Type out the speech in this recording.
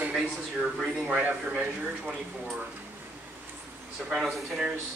And basses, you're breathing right after measure 24. Sopranos and tenors,